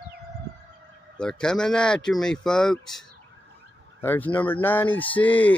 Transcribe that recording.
They're coming after me, folks. There's number 96.